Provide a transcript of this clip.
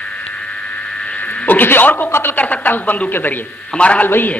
वो किसी और को कत्ल कर सकता है उस बंदूक के जरिए। हमारा हाल वही है।